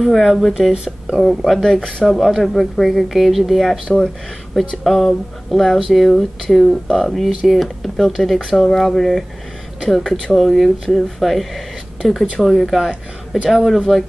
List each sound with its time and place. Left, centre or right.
0.0 s speech: centre
1.6 s speech: centre
2.0 s speech: centre
3.9 s speech: centre
4.8 s speech: centre
7.2 s speech: centre
7.8 s speech: centre